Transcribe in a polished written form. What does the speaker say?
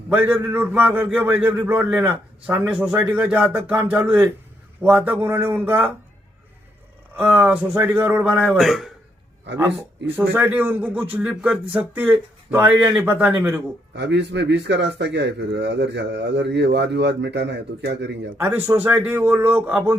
बलजबरी लूटमार करके बलजबरी प्लॉट लेना। सामने सोसाइटी का जहाँ तक काम चालू है, वहाँ तक उन्होंने उनका सोसाइटी का रोड बनाया हुआ है। अभी अब सोसाइटी उनको कुछ लिफ्ट कर सकती है तो आइडिया नहीं, पता नहीं मेरे को। अभी इसमें बीच का रास्ता क्या है फिर? अगर ये वाद विवाद मिटाना है तो क्या करेंगे आप? अभी सोसाइटी वो लोग अपन।